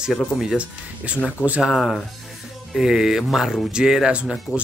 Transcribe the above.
Cierro comillas, es una cosa marrullera, es una cosa.